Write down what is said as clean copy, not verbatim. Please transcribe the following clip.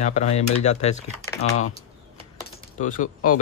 यहाँ पर हमें मिल जाता है इसकी, तो उसको।